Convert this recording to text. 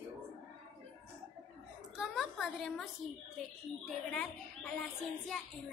¿Cómo podremos integrar a la ciencia en la